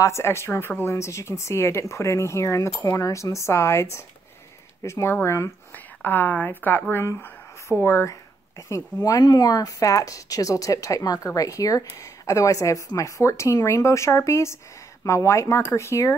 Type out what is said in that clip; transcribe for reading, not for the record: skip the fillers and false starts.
Lots of extra room for balloons. As you can see, I didn't put any here in the corners and the sides. There's more room. I've got room for, I think, one more fat chisel tip type marker right here. Otherwise, I have my 14 rainbow Sharpies, my white marker here.